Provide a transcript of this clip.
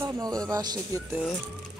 Don't know if I should get the